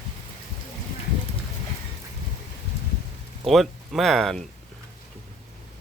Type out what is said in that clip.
โอ๊ยมา